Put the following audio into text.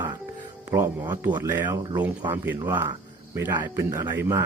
าน เพราะหมอตรวจแล้วลงความเห็นว่าไม่ได้เป็นอะไรมาก